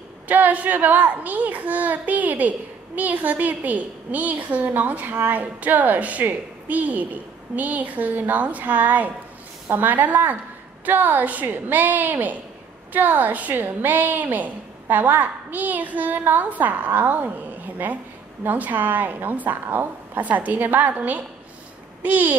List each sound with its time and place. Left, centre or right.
0.3 s a woman's voice: right